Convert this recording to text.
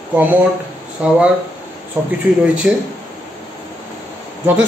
Commode, shower সব কিছুই রয়েছে। যথেষ্ট।